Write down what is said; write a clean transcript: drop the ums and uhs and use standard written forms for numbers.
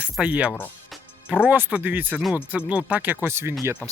300 євро. Просто дивіться, ну, це, ну так якось він є там.